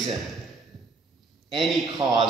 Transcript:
Any cause.